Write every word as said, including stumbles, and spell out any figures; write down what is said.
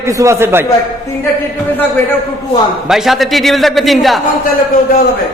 কিছু আছে ভাই। ভাই, তিনটা টি টেবিল থাকবে, এটাও two two one. ভাই, সাথে টি টেবিল থাকবে তিনটা। ওয়ান চাইলে কেউ দেওয়া যাবে।